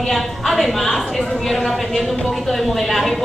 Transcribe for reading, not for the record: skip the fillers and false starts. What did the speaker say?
Además, estuvieron aprendiendo un poquito de modelaje.